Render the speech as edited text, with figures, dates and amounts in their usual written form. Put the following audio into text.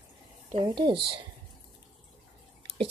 There it is.